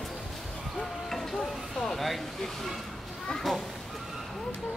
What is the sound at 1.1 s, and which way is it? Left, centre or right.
Vehicle, centre.